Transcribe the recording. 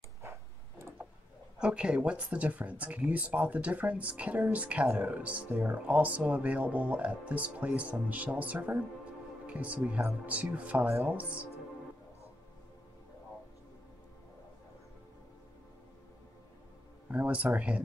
Okay, what's the difference? Can you spot the difference? Kidders, Caddos. They are also available at this place on the shell server. Okay, so we have two files. All right, what's our hint?